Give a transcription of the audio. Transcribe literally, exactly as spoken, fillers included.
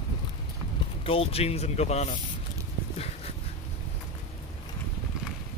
Gold jeans and Gabbana.